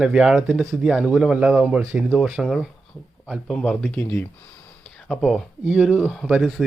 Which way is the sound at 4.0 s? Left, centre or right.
Left.